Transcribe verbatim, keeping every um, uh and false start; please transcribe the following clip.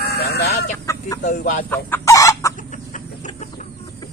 Cạn đá chắc ký tư ba chục.